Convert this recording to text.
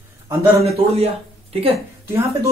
अंदर हमने तोड़ लिया, ठीक है। तो यहाँ पे दो